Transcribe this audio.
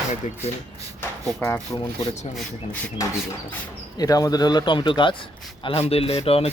দেখবেন পোকা আক্রমণ করেছে, আমরা সেখানে সেখানে দিব এটা। এটা আমাদের হলো টমেটো গাছ, আলহামদুলিল্লাহ এটা অনেক।